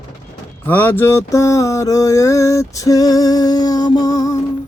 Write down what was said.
আজও তা রয়েছে আমার।